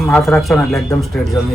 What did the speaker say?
હાથ રાખશો ને એટલે એકદમ સ્ટ્રેટ જમી.